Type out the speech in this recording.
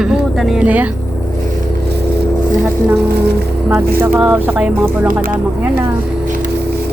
Puta na yan. Lea. Lahat ng Madre Cacao, saka yung mga pulang halamang yan na.